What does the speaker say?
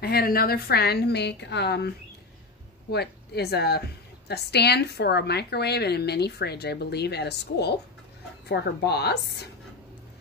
I had another friend make what is a stand for a microwave and a mini fridge, I believe, at a school for her boss.